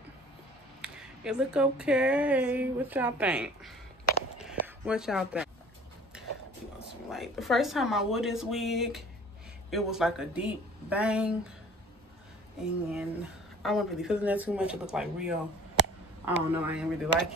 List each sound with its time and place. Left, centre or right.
0.7 s speech: centre
4.4 s a sound: centre
7.1 s speech: centre
12.5 s speech: centre